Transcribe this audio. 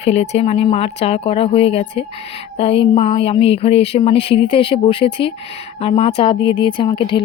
ফেলেছে, মানে মার চা করা হয়ে গেছে। তাই মা, আমি এই ঘরে এসে মানে সিঁড়িতে এসে বসেছি, আর মা চা দিয়ে দিয়েছে আমাকে ঢেলে।